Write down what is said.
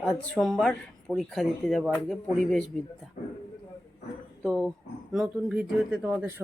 আজ সোমবার পরীক্ষা দিতে যাবো, আজকে পরিবেশবিদ্যা। তো নতুন ভিডিওতে তোমাদের।